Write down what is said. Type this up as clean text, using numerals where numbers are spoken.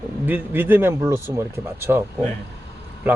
리듬 앤 블루스 뭐 이렇게 맞춰갖고. 네.